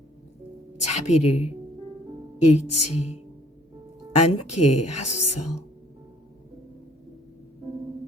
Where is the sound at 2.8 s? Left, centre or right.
Left.